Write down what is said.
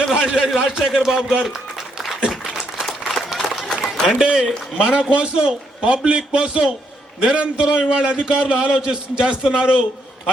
రాజశేఖర్ బాబు గారు. అంటే మన కోసం, పబ్లిక్ కోసం నిరంతరం ఇవాళ అధికారులు ఆలోచిస్తూ చేస్తున్నారు.